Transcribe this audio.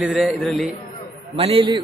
ಇದರಲ್ಲಿ ಮನೆಯಲ್ಲಿ.